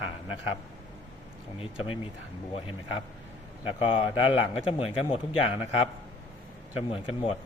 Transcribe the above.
ฐานนะครับ ตรงนี้จะไม่มีฐานบัวเห็นไหมครับ แล้วก็ด้านหลังก็จะเหมือนกันหมดทุกอย่างนะครับ จะเหมือนกันหมด